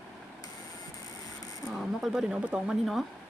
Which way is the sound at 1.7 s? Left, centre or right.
Centre.